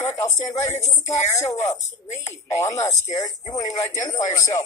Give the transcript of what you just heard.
I'll stand right here till the cops show up. Oh, I'm not scared. You won't even identify yourself.